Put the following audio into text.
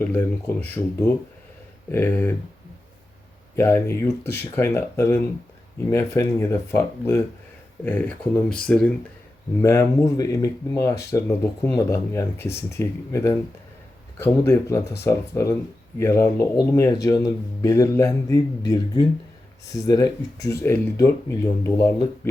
Konuşulduğu, yani yurt dışı kaynakların, IMF'nin ya da farklı ekonomistlerin memur ve emekli maaşlarına dokunmadan, yani kesintiye gitmeden kamuda yapılan tasarrufların yararlı olmayacağını belirlendiği bir gün sizlere 354 milyon dolarlık bir